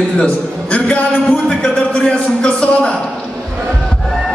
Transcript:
Plius. Ir gali būti, kad dar turėsim kasoną.